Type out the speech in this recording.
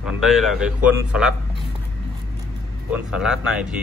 Còn đây là cái khuôn flat. Khuôn flat này thì.